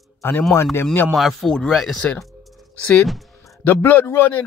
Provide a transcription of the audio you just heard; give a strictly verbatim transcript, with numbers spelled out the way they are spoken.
And the man them near my food right there, see. See? The blood running.